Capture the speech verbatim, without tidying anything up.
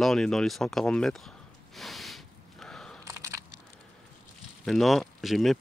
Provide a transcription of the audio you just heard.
Là, on est dans les cent quarante mètres. Maintenant, j'ai mes